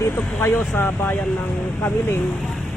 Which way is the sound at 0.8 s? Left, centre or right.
Left.